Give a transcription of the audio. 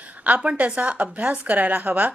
आपण त्याचा अभ्यास करायला हवा.